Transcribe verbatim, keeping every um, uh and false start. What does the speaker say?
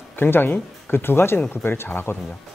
굉장히 그 두 가지는 구별을 잘하거든요.